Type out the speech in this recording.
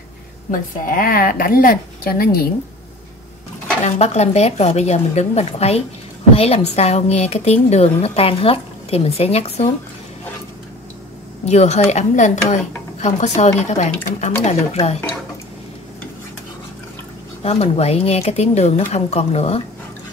Mình sẽ đánh lên cho nó nhuyễn. Đang bắt lên bếp rồi, bây giờ mình đứng mình khuấy. Khuấy làm sao nghe cái tiếng đường nó tan hết thì mình sẽ nhắc xuống. Vừa hơi ấm lên thôi, không có sôi nha các bạn, ấm ấm là được rồi. Đó, mình quậy nghe cái tiếng đường nó không còn nữa.